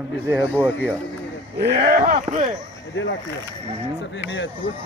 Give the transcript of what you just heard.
Bezerra boa aqui, ó. É, rapaz! É dele aqui, ó. Uhum. Essa vermelha é tua.